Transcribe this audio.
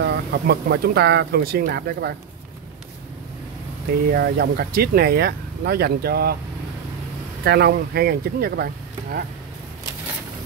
Hộp mực mà chúng ta thường xuyên nạp đây các bạn. Thì dòng cartridge này á, nó dành cho Canon 2009 nha các bạn. Đó.